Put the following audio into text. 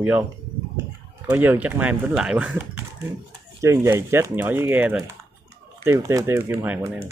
Vô. Có dư chắc mai em tính lại quá. Chứ vậy chết nhỏ dưới ghe rồi. Tiêu tiêu tiêu kim hoàng của anh em.